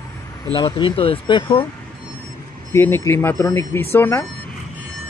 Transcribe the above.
El abatimiento de espejo. Tiene Climatronic Bizona.